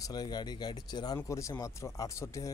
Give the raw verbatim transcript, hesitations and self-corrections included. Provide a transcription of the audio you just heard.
সালের গাড়ি। গাড়িটি রান করেছে মাত্র আটষট্টি হাজার।